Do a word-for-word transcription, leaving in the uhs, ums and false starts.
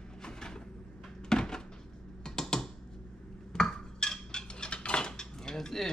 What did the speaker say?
That's it.